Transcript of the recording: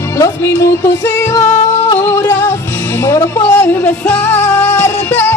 Los minutos y horas, muero por besarte.